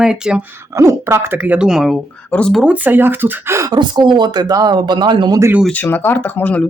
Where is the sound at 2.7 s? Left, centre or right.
Right.